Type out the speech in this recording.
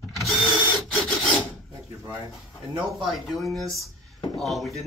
Thank you, Brian. And note by doing this, we did